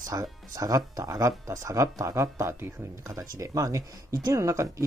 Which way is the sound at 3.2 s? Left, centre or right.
Right.